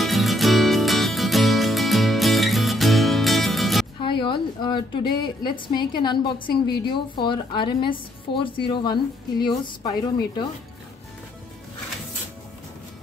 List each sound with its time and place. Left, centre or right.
0.0 s music: centre
4.0 s a sound: centre
5.1 s a woman's voice: centre